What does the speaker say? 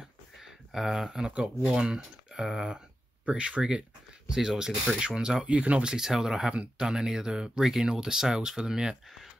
And I've got one British frigate. So these are obviously the British ones out. You can obviously tell that I haven't done any of the rigging or the sails for them yet.